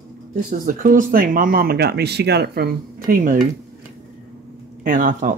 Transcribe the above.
This is the coolest thing my mama got me. She got it from Temu. And I thought,